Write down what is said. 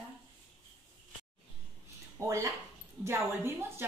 Hola, ya volvimos, ya.